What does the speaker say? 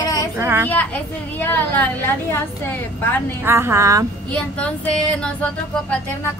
Pero ese día la Gladys hace panes. Ajá. Y entonces nosotros con Paterna.